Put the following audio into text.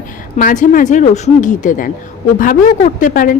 মাঝে মাঝে রসুন ঘিতে দেন, ওভাবেও করতে পারেন।